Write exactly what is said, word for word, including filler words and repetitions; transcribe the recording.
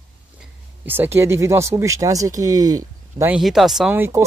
Isso aqui é devido a uma substância que dá irritação e coceira.